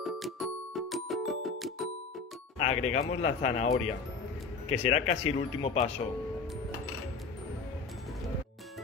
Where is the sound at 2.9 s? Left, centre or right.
Left.